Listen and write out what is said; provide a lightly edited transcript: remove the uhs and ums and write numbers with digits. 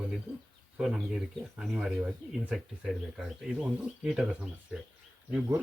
ಬಂದಿದ್ದು. ಸೊ ನಮಗೆ ಇದಕ್ಕೆ ಅನಿವಾರ್ಯವಾಗಿ ಇನ್ಸೆಕ್ಟಿಸೈಡ್ ಬೇಕಾಗುತ್ತೆ. ಇದು ಒಂದು ಕೀಟದ ಸಮಸ್ಯೆ. ನೀವು.